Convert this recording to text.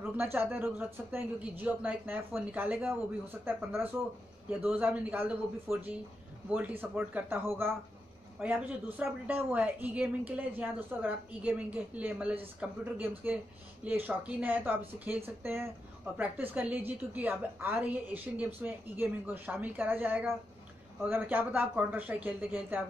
रुकना चाहते हैं रुक रख सकते हैं, क्योंकि जियो अपना एक नया फ़ोन निकालेगा, वो भी हो सकता है 1500 या 2000 में निकाल दे, वो भी 4G VoLTE support करता होगा। और यहाँ पे जो दूसरा अपडेट है वो है ई गेमिंग के लिए। जी हाँ दोस्तों, अगर आप ई गेमिंग के लिए मतलब जैसे कंप्यूटर गेम्स के लिए शौकीन है तो आप इसे खेल सकते हैं और प्रैक्टिस कर लीजिए, क्योंकि अब आ रही है एशियन गेम्स में ई गेमिंग को शामिल करा जाएगा। और अगर क्या पता आप काउंटर स्ट्राइक खेलते खेलते आप